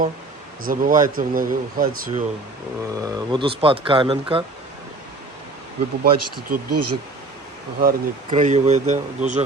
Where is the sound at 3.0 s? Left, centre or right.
Centre.